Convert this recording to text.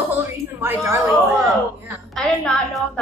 The whole reason why Darling's in. Yeah. I did not know.